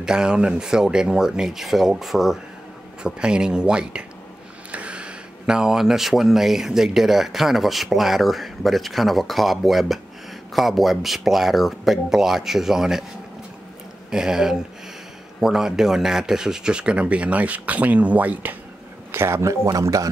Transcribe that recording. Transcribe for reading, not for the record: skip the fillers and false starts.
Down and filled in where it needs filled for painting white. Now on this one they did a kind of a splatter, but it's kind of a cobweb splatter, big blotches on it. And we're not doing that. This is just going to be a nice clean white cabinet when I'm done.